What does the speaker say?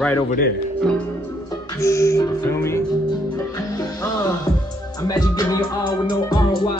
Right over there. You feel me? Imagine giving your all with no ROI.